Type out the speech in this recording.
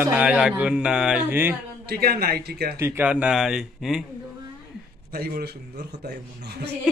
নাই, আগুন নাই, হি? টিকা নাই, টিকা। টিকা নাই, হি? তাই বড় সুন্দর কথা এমন।